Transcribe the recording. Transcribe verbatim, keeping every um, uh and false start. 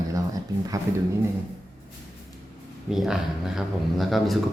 เดี๋ยวเราแอดมินพาไปดูนิดนึง มีอ่างนะครับผมแล้วก็มีสุข